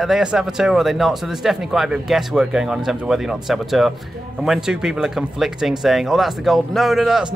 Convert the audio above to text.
Are they a saboteur or are they not? So there's definitely quite a bit of guesswork going on in terms of whether you're not the saboteur. And when two people are conflicting, saying, oh, that's the gold, no, no, that's